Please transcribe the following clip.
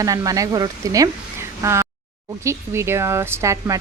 ನಾನು ಮನೆಗೆ ಹೊರಡ್ತೀನಿ. ಹೋಗಿ ವಿಡಿಯೋ ಸ್ಟಾರ್ಟ್ ಮಾಡ್ತೀನಿ.